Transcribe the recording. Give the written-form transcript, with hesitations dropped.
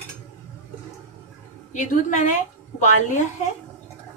ये दूध मैंने उबाल लिया है।